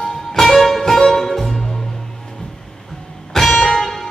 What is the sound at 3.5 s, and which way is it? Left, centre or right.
Music, centre.